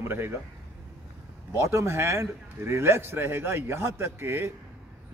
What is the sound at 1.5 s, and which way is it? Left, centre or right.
A man's voice, right.